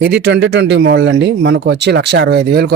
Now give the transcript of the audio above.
ఇది 2020 మోడల్ అండి. మనకు వచ్చి 1,65,000.